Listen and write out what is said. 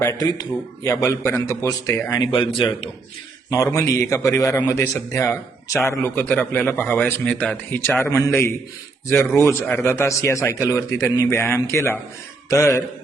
Battery through या बल्बपर्यंत पोचते आणि बल्ब जळतो. नॉर्मली एका परिवारामध्ये सध्या चार लोक तर आपल्याला पाहावयास मिळतात. ही चार मंडळी जर रोज अर्धा तास या सायकलवरती त्यांनी व्यायाम केला तर.